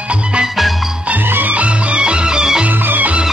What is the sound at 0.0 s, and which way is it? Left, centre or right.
Music, centre.